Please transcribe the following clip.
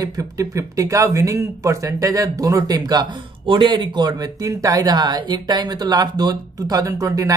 50-50 का winning percentage है दोनों टीम का। ओडीआई रिकॉर्ड में 3 टाई रहा है, एक टाई में तो लास्ट 2029।